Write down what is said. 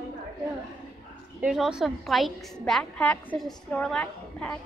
Yeah. There's also bikes, backpacks. There's a Snorlax pack.